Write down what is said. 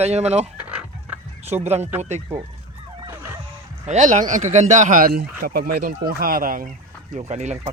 Nyo naman oh. Sobrang putik po. Kaya lang, ang kagandahan kapag mayroon pong harang, yung kanilang